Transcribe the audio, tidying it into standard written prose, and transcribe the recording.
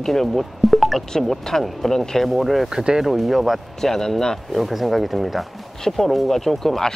인기를 얻지 못한 그런 계보를 그대로 이어받지 않았나 이렇게 생각이 듭니다. 슈퍼로우가 조금